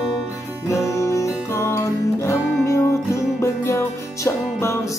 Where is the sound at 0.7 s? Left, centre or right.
Left.